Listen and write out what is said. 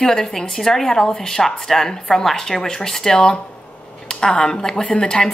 Few other things. He's already had all of his shots done from last year, which were still like within the time